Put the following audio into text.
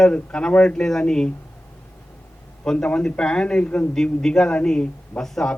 కనబడట్లేదని కొంతమంది ప్రయాణికులను దిగాలని బస్సు.